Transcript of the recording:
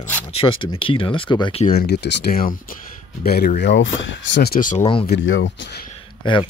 I trusted Makita. Let's go back here and get this damn battery off. Since this is a long video, I have